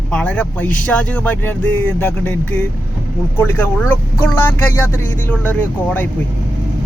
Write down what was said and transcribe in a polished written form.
വളരെ പൈശാചികമായിട്ട് ഞാനിത് എന്താക്കണ്ടേ, എനിക്ക് ഉൾക്കൊള്ളാൻ കഴിയാത്ത രീതിയിലുള്ളൊരു കോടായിപ്പോയി.